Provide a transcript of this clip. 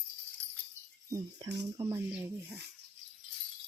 นี่ทางนู้นก็มันใหญ่เลยค่ะ